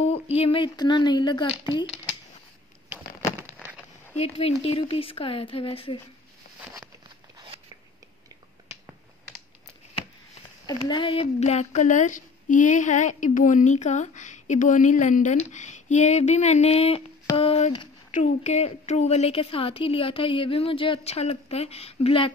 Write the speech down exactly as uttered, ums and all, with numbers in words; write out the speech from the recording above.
ये मैं इतना नहीं लगाती। ये ट्वेंटी रुपीज़ का आया था वैसे। अगला है ये ब्लैक कलर, ये है इबोनी का, इबोनी लंदन। ये भी मैंने ट्रू के ट्रू वाले के साथ ही लिया था। ये भी मुझे अच्छा लगता है ब्लैक।